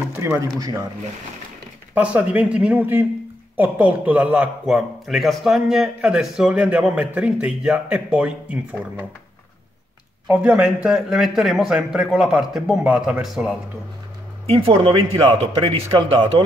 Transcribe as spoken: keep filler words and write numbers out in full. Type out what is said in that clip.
Prima di cucinarle. Passati venti minuti ho tolto dall'acqua le castagne e adesso le andiamo a mettere in teglia e poi in forno. Ovviamente le metteremo sempre con la parte bombata verso l'alto. In forno ventilato preriscaldato.